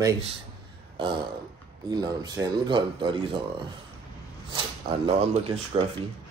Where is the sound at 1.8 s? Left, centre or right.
Centre.